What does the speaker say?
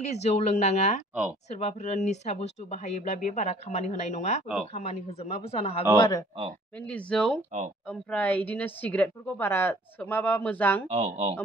जौ लोंनाङा। सोरबाफोर निसा बुस्थु बाहायोब्ला बे बारा खामानि होनाय नङा, हयथ' खामानि होजोबाबो जानो हागौ आरो। मेनलि जौ, ओमफ्राय बिदिनो सिगारेटफोरखौ बारा सोमाबा मोजां।